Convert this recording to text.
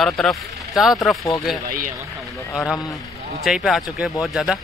चारों तरफ हो गए और हम ऊंचाई पे आ चुके हैं बहुत ज़्यादा।